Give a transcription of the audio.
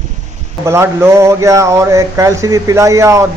Blood लो हो गया और एक कैल्सी भी पिलाई है और।